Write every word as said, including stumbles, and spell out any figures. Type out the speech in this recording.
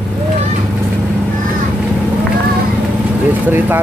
Wis cerita.